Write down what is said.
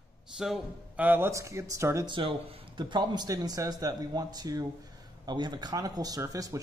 So let's get started. So the problem statement says that we have a conical surface, which